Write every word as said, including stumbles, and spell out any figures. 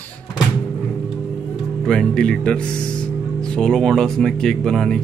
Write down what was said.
Twenty litres solo models में cake बनाने।